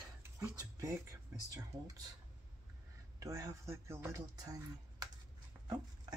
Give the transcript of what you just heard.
Way too big, Mr. Holtz. Do I have like a little tiny... Oh, I